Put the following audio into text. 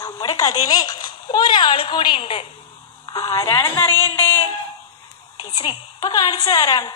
നമ്മുടെ കഥയിലെ ഒരാൾ കൂടി ഉണ്ട്. ആരാണെന്നറിയണ്ടേ? ടീച്ചർ ഇപ്പൊ കാണിച്ചു തരാം.